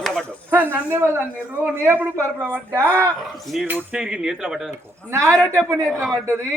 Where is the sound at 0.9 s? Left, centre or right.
Right.